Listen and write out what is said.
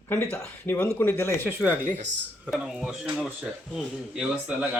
ಖಂಡಿತ ನೀವು ಅಂದ್ಕೊಂಡಿದ್ದೆಲ್ಲ ಯಶಸ್ವಿ ಆಗಲಿ. ನಾವು ವರ್ಷ ವರ್ಷ ಈ ವರ್ಷ ಎಲ್ಲ.